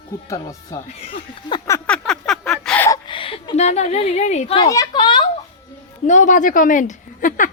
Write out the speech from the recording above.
কুত্তার বাচ্চা। না না, রেডি রেডি। নো বাজে কমেন্ট।